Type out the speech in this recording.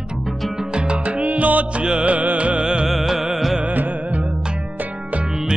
Noche.